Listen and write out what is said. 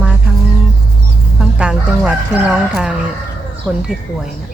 มาทั้งต่างจังหวัดพี่น้องทางคนที่ป่วยนะ